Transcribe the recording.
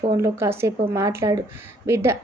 ఫోన్లో కాసేపు మాట్లాడు బిడ్డ.